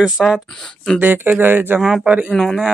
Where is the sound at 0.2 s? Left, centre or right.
Centre.